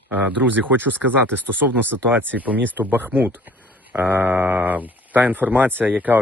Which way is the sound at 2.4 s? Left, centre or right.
Right.